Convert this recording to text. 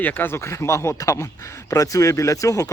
Яка, зокрема, отам працює біля цього.